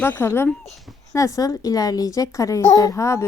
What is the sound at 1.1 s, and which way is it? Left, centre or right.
A woman's voice, left.